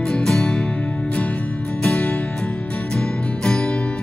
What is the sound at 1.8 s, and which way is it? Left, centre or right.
Music, left.